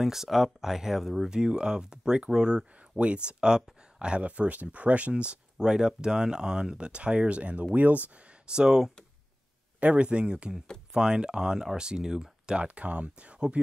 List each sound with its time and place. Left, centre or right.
0.0 s speech: centre; by 8.1 s right
8.5 s speech: centre
9.8 s speech: right
12.6 s speech: right